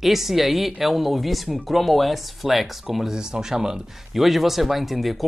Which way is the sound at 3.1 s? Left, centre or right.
Centre.